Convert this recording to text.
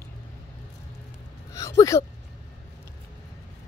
Wake up!